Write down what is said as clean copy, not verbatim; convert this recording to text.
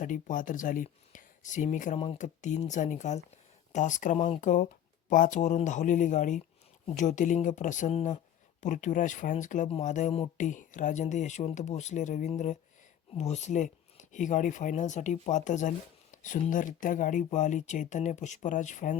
पात्र झाली. सेमी क्रमांक 3चा निकाल. तास क्रमांक 5वरून धावलेली गाडी ज्योतिर्लिंग प्रसन्न पृथ्वीराज फॅन्स क्लब मादळ मोठी, राजेंद्र यशवंत भोसले, रवींद्र भोसले ही गाडी फायनलसाठी पात्र झाली. सुंदररित्या गाडी पळाली. चैतन्य पुष्पराज फॅन्स.